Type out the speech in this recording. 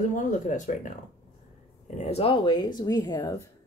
Doesn't want to look at us right now. And as always, we have